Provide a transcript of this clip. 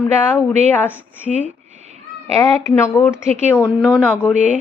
আমরা উড়ে আসছি এক নগর থেকে অন্য নগরে।